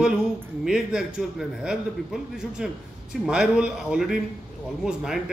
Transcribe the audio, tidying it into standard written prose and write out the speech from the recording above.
Who make the actual plan, help the people, they should send. See, my role already almost 9.